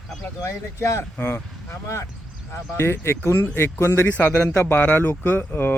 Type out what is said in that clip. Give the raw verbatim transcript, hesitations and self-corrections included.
आपला जोईने चार, हां. आम आठ, हा बा- हे एकूण एकंदरीत साधारणतः बारा लोक.